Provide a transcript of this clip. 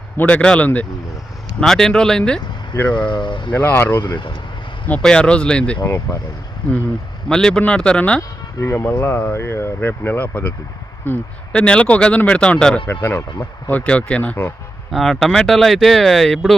3 ఎకరాలు ఉంది. నాటు ఎన్ని రోజులు అయింది? 20 నెల 6 రోజులు అవుతుంది. 36 రోజులు అయింది. 36 రోజులు. మళ్ళీ ఎప్పుడు నాటుతారన్నా? ఇంకా మళ్ళా రేపు నెల 10వ తేదీ. అంటే నెలకు ఒక అదను పెడతా ఉంటారు. పెడతానే ఉంటామా. ఓకే, ఓకేనా. టమాటాలు అయితే ఎప్పుడు?